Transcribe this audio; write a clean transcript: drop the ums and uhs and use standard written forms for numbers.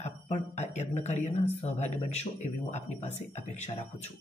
આપ પણ આ યજ્ઞ કાર્યના સહભાગી બનશો એવી હું આપની પાસે અપેક્ષા રાખું છું.